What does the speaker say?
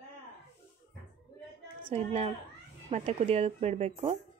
So ಇದನ್ನ ಮತ್ತೆ ಕುದಿಯೋದಕ್ಕೆ ಬಿಡಬೇಕು.